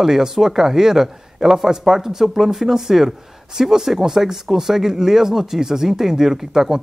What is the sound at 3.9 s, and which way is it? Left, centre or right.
Speech, centre.